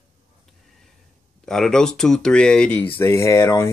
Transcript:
Out of those two 380s they had on